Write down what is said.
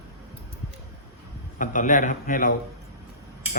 ขั้นตอนแรกนะครับให้เรา